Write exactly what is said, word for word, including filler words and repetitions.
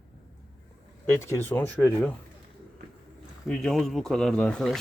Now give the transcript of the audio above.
Etkili sonuç veriyor. Videomuz bu kadardı arkadaşlar.